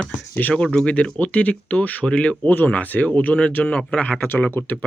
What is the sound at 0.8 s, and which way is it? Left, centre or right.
Speech, left.